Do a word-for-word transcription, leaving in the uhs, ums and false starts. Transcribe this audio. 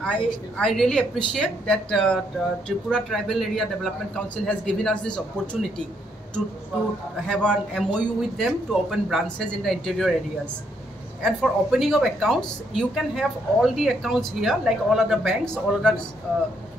I, I really appreciate that uh, the Tripura Tribal Area Development Council has given us this opportunity to, to have an M O U with them to open branches in the interior areas. And for opening of accounts, you can have all the accounts here, like all other banks, all other uh,